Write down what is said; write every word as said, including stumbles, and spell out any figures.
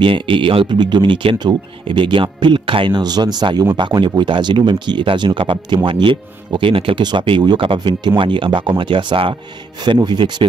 Bien, et en République dominicaine tout, eh bien, gen pile kay nan zone sa yo, mwen pa konnen pour États-Unis, ou même qui États-Unis capable de témoigner, OK, dans quel que soit pays où yo capable venir témoigner en bas commentaire ça, fait nous vivre expérience.